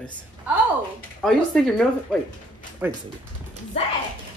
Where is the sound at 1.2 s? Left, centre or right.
Centre.